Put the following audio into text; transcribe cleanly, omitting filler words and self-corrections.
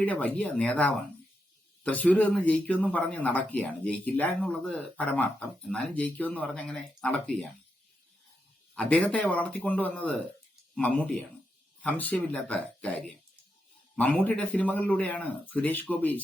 വലിയ നേതാവാണ്. തൃശ്ശൂരിൽ നിന്ന് ജയിക്കുമെന്നും പറഞ്ഞ് നടക്കുകയാണ്. ജയിക്കില്ല എന്നുള്ളത് പരമാർത്ഥം, എന്നാലും ജയിക്കുമെന്ന് പറഞ്ഞ് അങ്ങനെ നടക്കുകയാണ്. അദ്ദേഹത്തെ വളർത്തിക്കൊണ്ടുവന്നത് മമ്മൂട്ടിയാണ്, സംശയമില്ലാത്ത കാര്യം. മമ്മൂട്ടിയുടെ സിനിമകളിലൂടെയാണ് സുരേഷ് ഗോപി.